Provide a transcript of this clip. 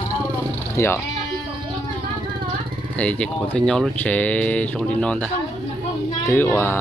Giờ thì chỉ có tôi nhau lúc trẻ trong đi non ta thứ.